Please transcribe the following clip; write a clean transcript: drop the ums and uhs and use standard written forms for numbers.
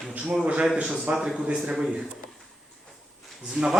Ну, чому ви вважаєте, що з Ватри кудись треба їхати? На